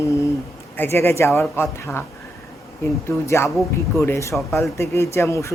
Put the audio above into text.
এক জায়গায় যাওয়ার কথা, কিন্তু যাব কি করে? সকাল থেকে যা।